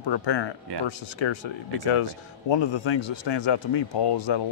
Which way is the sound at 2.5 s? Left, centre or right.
Left.